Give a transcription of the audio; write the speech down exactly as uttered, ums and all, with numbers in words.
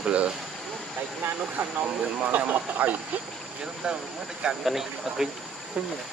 លើ តែណានោះខាងក្នុង មុនមកមកថៃ យើងទៅមើលតែកាន់ នេះអត់ឃើញ។